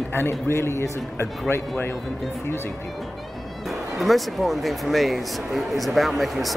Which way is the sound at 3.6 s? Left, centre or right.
Centre.